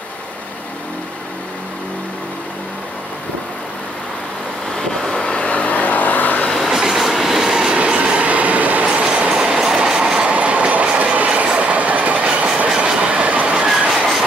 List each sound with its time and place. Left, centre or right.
4.7 s vehicle: centre
5.2 s vehicle: left
6.7 s train: centre
7.6 s train: right
9.3 s train: centre
10.1 s train: right